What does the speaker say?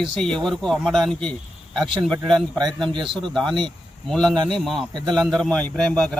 ఎవరికి అమ్మడానికి యాక్షన్ పెట్టడానికి ప్రయత్నం చేస్తారు. దాని మూలంగానే మా పెద్దలందరూ మా ఇబ్రాహీంబాగ్.